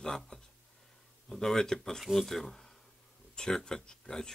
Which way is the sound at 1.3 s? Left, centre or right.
Centre.